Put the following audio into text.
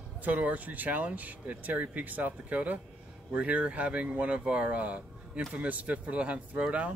Total Archery Challenge at Terry Peak, South Dakota. We're here having one of our infamous Fit for the Hunt throwdown.